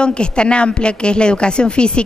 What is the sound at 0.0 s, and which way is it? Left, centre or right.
A woman's voice, left.